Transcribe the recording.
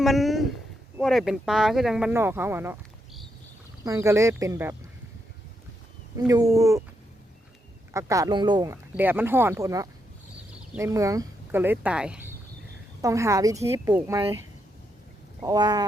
มันบ่ได้เป็นป่าคือจั่งบ้านนอกเขาอะเนาะ มันก็เลยเป็นแบบ มันอยู่อากาศโล่งๆอะแดดมันร้อนโพดเนาะในเมืองก็เลยตาย ต้องหาวิธีปลูกใหม่ เพราะว่า